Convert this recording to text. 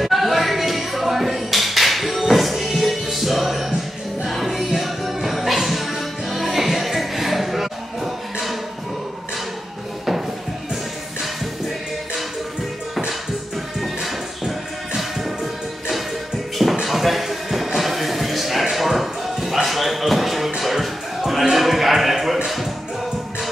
Why are you making it so hard? On that big booty snatch bar last night I was pushing with Claire and I did the guy neck whip.